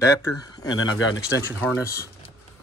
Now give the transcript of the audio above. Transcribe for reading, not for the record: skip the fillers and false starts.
Adapter, and then I've got an extension harness.